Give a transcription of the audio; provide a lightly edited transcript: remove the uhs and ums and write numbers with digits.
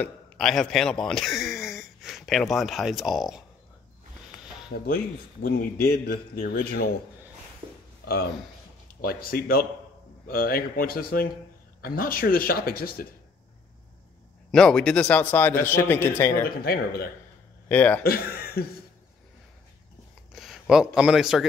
I have panel bond. Panel bond hides all. I believe when we did the original like seatbelt anchor points to this thing, I'm not sure the shop existed. No, we did this outside of the shipping container. The container over there. Yeah. Well, I'm going to start getting